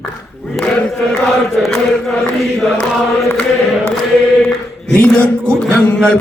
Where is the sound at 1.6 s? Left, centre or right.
Centre.